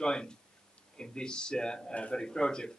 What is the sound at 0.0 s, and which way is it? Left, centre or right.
Speech, centre.